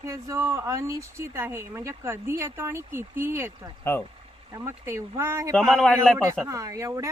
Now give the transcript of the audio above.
हे जो अनिश्चित आहे, म्हणजे कधी येतो आणि किती येतोय. हो. तर मग तेव्हा हे प्रमाण वाढलंय पावसाचं. एवढ्या.